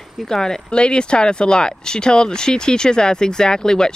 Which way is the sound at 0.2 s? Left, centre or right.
Centre.